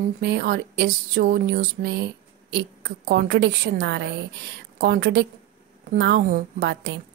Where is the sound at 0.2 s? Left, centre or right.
Right.